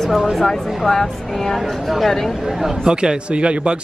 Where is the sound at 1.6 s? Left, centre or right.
Centre.